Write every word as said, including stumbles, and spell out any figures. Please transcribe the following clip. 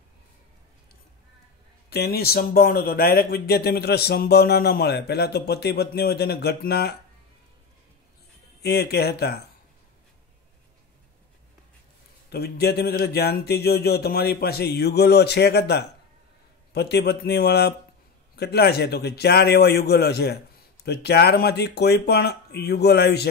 તેની સંભાવના, તો ડાયરેક્ટ વિદ્યાર્થી મિત્રો સંભાવના ન મળે. પહેલાં તો પતિ પત્ની હોય તેને ઘટના એ કહેતા. તો વિદ્યાર્થી મિત્રો, ધ્યાનથી જોજો, તમારી પાસે યુગલો છે કહેતા, પતિ પત્નીવાળા કેટલા છે? તો કે ચાર એવા યુગલો છે. તો ચારમાંથી કોઈ પણ યુગલ આવી શકે.